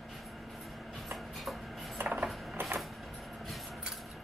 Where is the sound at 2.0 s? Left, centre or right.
Right.